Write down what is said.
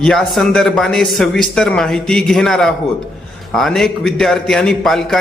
या संदर्भाने सविस्तर माहिती घेणार आहोत. अनेक विद्यार्थी आणि पालकांनी.